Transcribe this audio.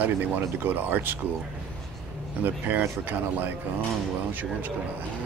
And they wanted to go to art school. And their parents were kind of like, oh, well, she wants to go to